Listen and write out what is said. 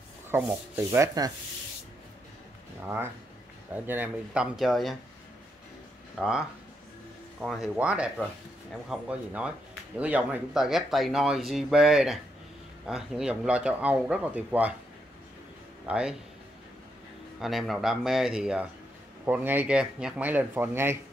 Không một tì vết nè. Đó, để cho anh em yên tâm chơi nha. Đó, con này thì quá đẹp rồi, em không có gì nói. Những cái dòng này chúng ta ghép tay noi GB này. Đó, những cái dòng loa châu Âu rất là tuyệt vời. Đấy, anh em nào đam mê thì phone ngay cho em, nhắc máy lên phone ngay.